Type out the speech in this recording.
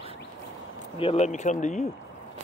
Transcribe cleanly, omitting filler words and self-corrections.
You gotta let me come to you.